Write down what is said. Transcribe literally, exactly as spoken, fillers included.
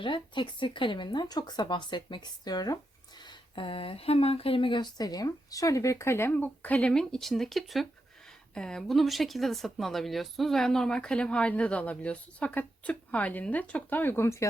Tekstil kaleminden çok kısa bahsetmek istiyorum. Ee, hemen kalemi göstereyim. Şöyle bir kalem. Bu kalemin içindeki tüp. Ee, bunu bu şekilde de satın alabiliyorsunuz veya normal kalem halinde de alabiliyorsunuz. Fakat tüp halinde çok daha uygun fiyat.